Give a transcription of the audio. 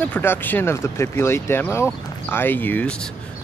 The production of the Pipulate demo, I used